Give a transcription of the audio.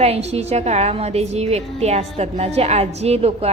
80च्या काळामध्ये जी व्यक्ती असतात ना, जे आजी लोक.